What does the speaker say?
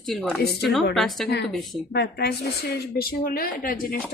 Steel body, এর জন্য প্রাইসটা কিন্তু বেশি। বা প্রাইস বেশি বেশি হলে এটা জিনিসটা।